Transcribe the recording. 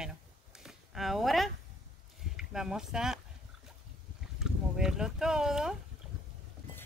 Bueno, ahora vamos a moverlo todo.